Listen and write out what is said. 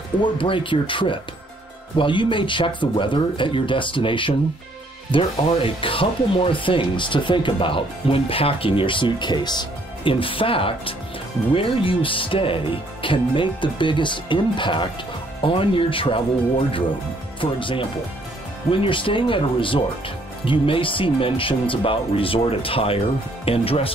or break your trip. While you may check the weather at your destination, there are a couple more things to think about when packing your suitcase. In fact, where you stay can make the biggest impact on your travel wardrobe. For example, when you're staying at a resort, you may see mentions about resort attire and dress